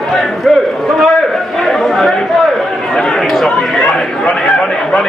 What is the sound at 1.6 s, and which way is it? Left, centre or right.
Chatter, centre.